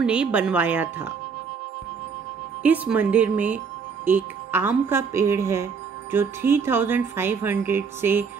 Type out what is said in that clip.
ने बनवाया था। इस मंदिर में एक आम का पेड़ है जो 3500 से